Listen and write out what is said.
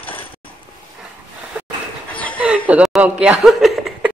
Thử có vòng keo.